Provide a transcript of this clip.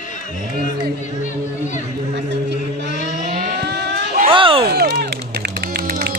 Oh.